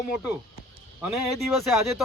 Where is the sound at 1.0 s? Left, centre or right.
Centre.